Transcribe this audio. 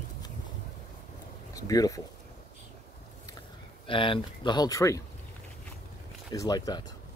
It's beautiful. And the whole tree is like that.